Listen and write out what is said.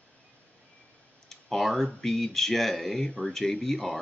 RBJ or JBR.